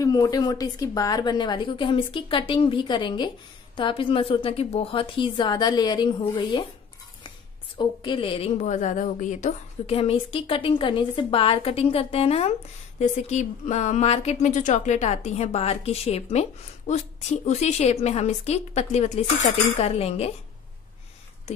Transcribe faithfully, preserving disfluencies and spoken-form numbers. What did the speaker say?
मोटे मोटे इसकी बार बनने वाली, क्योंकि हम इसकी कटिंग भी करेंगे। तो आप इसमें सोचना कि बहुत ही ज़्यादा लेयरिंग हो गई है। ओके, लेयरिंग बहुत ज़्यादा हो गई है तो क्योंकि हमें इसकी कटिंग करनी है। जैसे बार कटिंग करते हैं ना हम, जैसे कि मार्केट में जो चॉकलेट आती है बार की शेप में, उस उसी शेप में हम इसकी पतली पतली सी कटिंग कर लेंगे। तो।